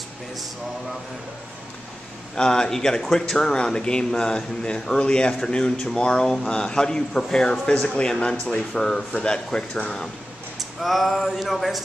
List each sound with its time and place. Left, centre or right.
2.3 s speech: centre
10.8 s speech: centre